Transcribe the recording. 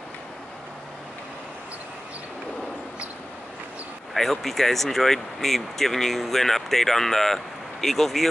I hope you guys enjoyed me giving you an update on the EagleView.